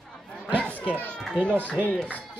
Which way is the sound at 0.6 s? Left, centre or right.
Left.